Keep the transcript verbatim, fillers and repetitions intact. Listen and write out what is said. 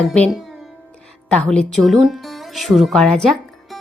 থাকবেন। তাহলে চলুন শুরু করা যাক।